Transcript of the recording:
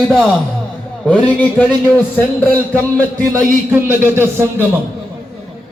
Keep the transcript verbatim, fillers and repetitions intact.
ഇതാ ഒരുങ്ങിക്കഴിഞ്ഞു central committee നയിക്കുന്ന ഗജസംഗമം.